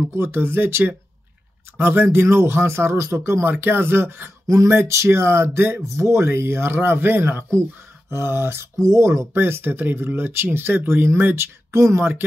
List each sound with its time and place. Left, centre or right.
0.1 s speech: right
3.5 s speech: right
4.5 s speech: right
9.3 s speech: right